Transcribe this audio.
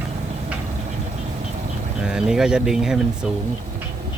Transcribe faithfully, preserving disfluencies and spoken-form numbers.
อ่านี่ก็จะดึงให้มันสูง